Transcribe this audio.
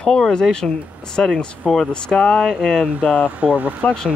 Polarization settings for the sky and for reflection.